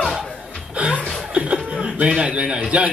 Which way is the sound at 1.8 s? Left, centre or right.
Right.